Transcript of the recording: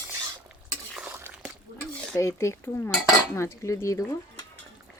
তো এতে একটু মাছগুলো দিয়ে দেবো।